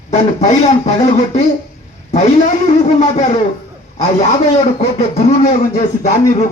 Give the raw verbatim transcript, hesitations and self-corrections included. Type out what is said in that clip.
దాన్ని పైలాన్ పగలగొట్టి పైలాన్ని రూపుమాపారు. ఆ యాభై ఏడు కోట్ల దుర్వినియోగం చేసి దాన్ని రూపు.